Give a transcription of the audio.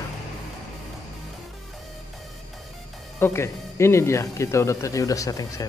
Oke, ini dia, kita udah tadi udah setting-setting.